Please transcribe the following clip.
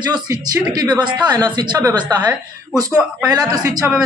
जो शिक्षित की व्यवस्था है ना, शिक्षा व्यवस्था है, उसको पहला तो शिक्षा व्यवस्था।